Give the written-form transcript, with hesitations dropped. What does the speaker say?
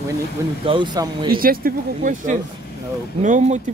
When you go somewhere. It's just typical questions. No. No more.